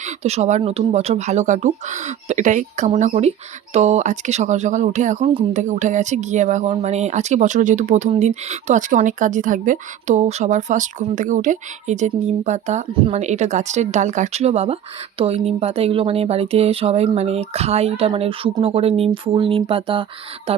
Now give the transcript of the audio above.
তো সবার নতুন বছর ভালো কাটুক, তো এটাই কামনা করি। তো আজকে সকাল সকাল উঠে এখন ঘুম থেকে উঠে গেছি, গিয়ে এখন মানে আজকে বছরের যেহেতু প্রথম দিন, তো আজকে অনেক কাজই থাকবে। তো সবার ফার্স্ট ঘুম থেকে উঠে এই যে নিম পাতা, মানে এটা গাছের ডাল কাটছিল বাবা, তো এই নিম পাতা এগুলো মানে বাড়িতে সবাই মানে খায়, এটা মানে শুকনো করে নিম ফুল, নিম পাতা।